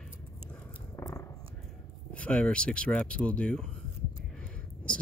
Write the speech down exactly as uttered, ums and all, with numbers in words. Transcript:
Five or six wraps will do. This